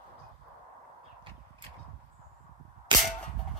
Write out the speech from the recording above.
(no speech)